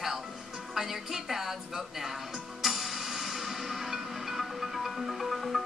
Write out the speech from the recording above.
Help. On your keypads, vote now.